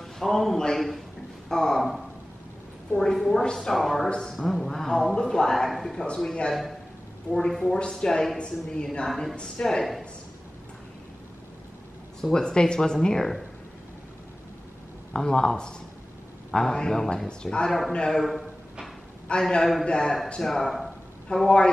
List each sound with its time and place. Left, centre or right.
0.0 s a man's voice: centre
4.1 s a woman's voice: centre
4.4 s a woman's voice: centre
7.3 s a woman's voice: centre
12.2 s a woman's voice: centre
15.1 s a woman's voice: centre
17.3 s a woman's voice: centre
17.6 s speech: centre
17.9 s a woman's voice: centre
18.2 s a sound: centre
19.4 s a woman's voice: centre
20.4 s speech: centre
21.3 s speech: centre